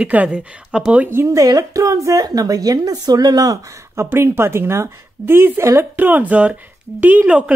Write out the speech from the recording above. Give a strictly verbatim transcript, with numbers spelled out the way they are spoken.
இருக்காது. அப்போ இந்த எலக்ட்ரான்ஸை நம்ம என்ன சொல்லலாம் அப்படின்னு பார்த்தீங்கன்னா, these electrons are delocalized.